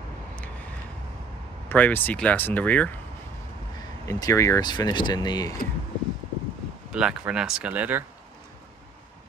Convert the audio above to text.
Privacy glass in the rear. Interior is finished in the black Vernasca leather.